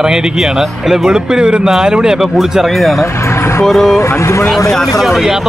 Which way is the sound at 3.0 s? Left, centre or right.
Left.